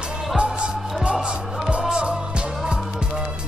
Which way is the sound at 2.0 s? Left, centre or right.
Right.